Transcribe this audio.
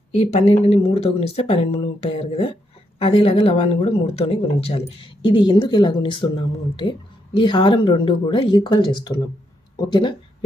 ఈ 12ని 3తో గుణిస్తే 12 3 36 కదా. అదేలాగా లవాన్ని కూడా 3తోనే గుణించాలి. ఇది ఎందుకు ఇలా గుణిస్తున్నాము అంటే ఈ హారం రెండు కూడా ఈక్వల్ చేస్తున్నాం. ఓకేనా?